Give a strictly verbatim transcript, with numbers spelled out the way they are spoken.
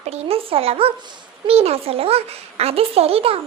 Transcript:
அப்படின்னு சொல்லவும் மீனா சொல்லுவா, அது சரிதான்.